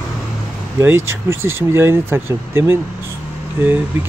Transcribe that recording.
Yayı çıkmıştı, şimdi yayını takacağım. Demin bir